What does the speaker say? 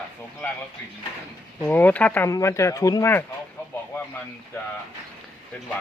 สมข้างล่างแล้วกลิ่นมันขึ้น โอ้ถ้าตำมันจะชุ้นมาก เขาบอกว่ามันจะ เป็นหวัด